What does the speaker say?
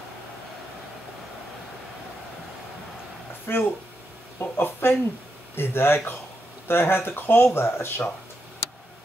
I feel offended that I had to call that a shot.